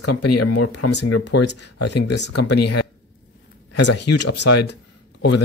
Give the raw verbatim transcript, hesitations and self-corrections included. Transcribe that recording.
Company are more promising reports. I think this company has, has a huge upside over the